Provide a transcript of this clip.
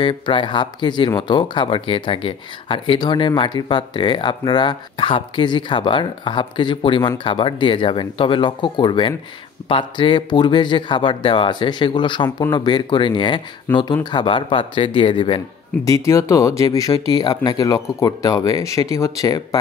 প্রায় হাফ কেজির মতো খাবার খেয়ে থাকে। আর এই ধরনের মাটির পাত্রে আপনারা হাফ কেজি পরিমাণ খাবার দিয়ে যাবেন। তবে লক্ষ্য করবেন, পাত্রে পূর্বের যে খাবার দেওয়া আছে সেগুলো সম্পূর্ণ বের করে নিয়ে নতুন খাবার পাত্রে দিয়ে দিবেন। দ্বিতীয়ত যে বিষয়টি আপনাকে লক্ষ্য করতে হবে সেটি হচ্ছে